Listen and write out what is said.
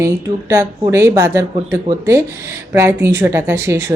এই টুকটাক করেই বাজার করতে করতে প্রায় 300 টাকা শেষ।